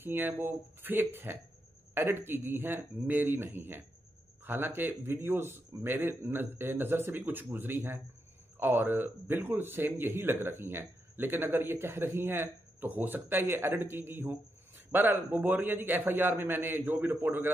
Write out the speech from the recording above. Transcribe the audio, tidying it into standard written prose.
हैं वो फेक है, एडिट की गई हैं, मेरी नहीं है। हालांकि वीडियोस मेरे नज़र से भी कुछ गुजरी हैं और बिल्कुल सेम यही लग रही हैं, लेकिन अगर ये कह रही हैं तो हो सकता है ये एडिट की गई हो। बहरहाल वो बोल रही हैं जी कि FIR में मैंने जो भी रिपोर्ट वगैरह।